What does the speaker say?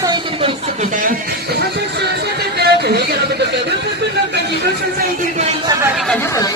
선사해드리고 있습니다. 선착순 300명 고객 여러분들께는 상품권까지도 선사해드리고 있다고 하니까요.